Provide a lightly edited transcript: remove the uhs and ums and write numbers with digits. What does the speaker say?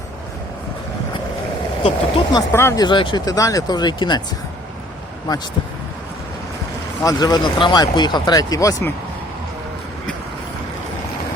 Тобто тут насправді вже, якщо йти далі, то вже і кінець. Бачите. От вже видно, трамвай поїхав третій, восьмий.